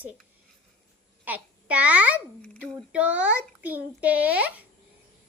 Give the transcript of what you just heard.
একটা, দুটো, তিনটে।